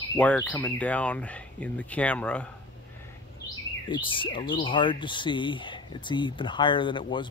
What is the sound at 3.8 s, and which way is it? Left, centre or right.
Speech, centre.